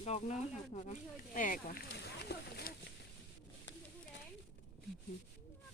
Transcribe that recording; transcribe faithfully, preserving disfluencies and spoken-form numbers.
ดอกนึง แตกว่ะ